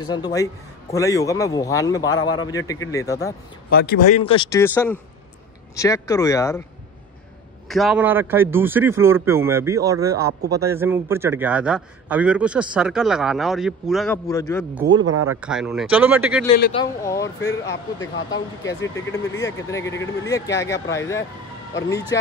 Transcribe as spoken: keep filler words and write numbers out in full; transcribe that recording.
Station तो भाई खुला ही होगा, मैं वुहान में बारह बारह बजे टिकट लेता था। बाकी भाई इनका स्टेशन चेक करो यार, क्या बना रखा है। दूसरी फ्लोर पे हूँ मैं अभी, और आपको पता है जैसे मैं ऊपर चढ़ के आया था, अभी मेरे को इसका सर्कल लगाना और ये पूरा का पूरा जो है गोल बना रखा है इन्होंने। चलो मैं टिकट ले लेता हूँ और फिर आपको दिखाता हूँ कि कैसी टिकट मिली है, कितने की टिकट मिली है, क्या क्या प्राइस है। और नीचे।